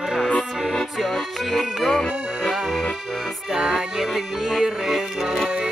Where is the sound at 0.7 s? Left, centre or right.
Centre.